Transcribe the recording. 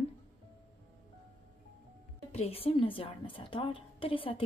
Presim në zjarr mesatar derisa të.